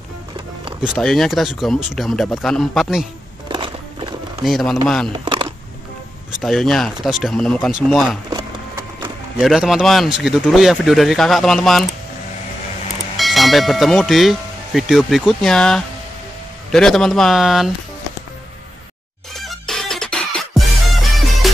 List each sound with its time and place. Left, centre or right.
0.8 s speech: centre
3.4 s a sound: centre
4.4 s speech: centre
5.1 s a sound: right
6.3 s speech: centre
8.3 s a sound: centre
9.4 s speech: centre
13.2 s speech: centre
19.4 s music: centre